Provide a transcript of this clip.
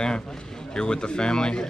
Here with the family.